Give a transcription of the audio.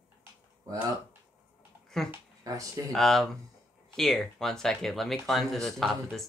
Well, Justin. Here, 1 second. Let me climb to the top of this.